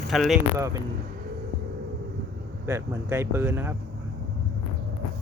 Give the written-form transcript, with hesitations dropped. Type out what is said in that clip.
คันเร่งก็เป็น แบบเหมือนไกปืนนะครับ